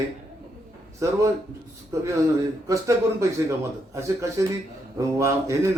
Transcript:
सर्व कष्ट करून पैसे कमवतात, असे कशाने ह्याने.